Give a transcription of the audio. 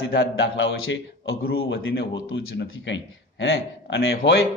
સીધા જ દાખલા હોય છે, અઘરું વધીને હોતું જ નથી કંઈ, હે. અને હોય.